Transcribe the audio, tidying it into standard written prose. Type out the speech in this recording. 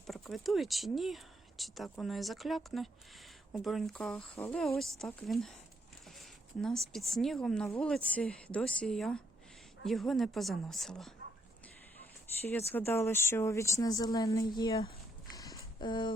Проквітує чи ні, чи так воно і заклякне у бруньках, але ось так він у нас під снігом на вулиці, досі я його не позаносила. Ще я згадала, що вічно зелений є.